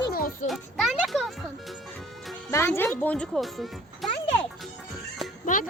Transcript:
Olsun. Dandek olsun. Bence boncuk olsun. Dandek. Bak.